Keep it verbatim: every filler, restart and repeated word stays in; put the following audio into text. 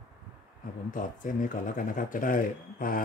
ผมถอดเส้นนี้ก่อนแล้วกันนะครับ จะได้พา